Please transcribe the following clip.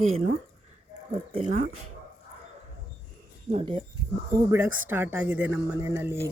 ಏನು ಗೊತ್ತಿಲ್ಲ. ನೋಡಿ, ಹೂ ಬಿಡೋಕ್ಕೆ ಸ್ಟಾರ್ಟ್ ಆಗಿದೆ ನಮ್ಮ ಮನೆಯಲ್ಲಿ.